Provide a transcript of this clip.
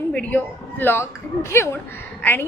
Video vlog घेऊन आणि.